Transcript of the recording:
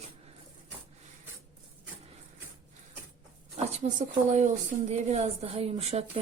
Açması kolay olsun diye biraz daha yumuşak bir